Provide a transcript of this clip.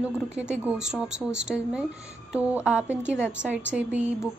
लोग रुके थे गोस्टॉप्स हॉस्टल में, तो आप इनकी वेबसाइट से भी बुक।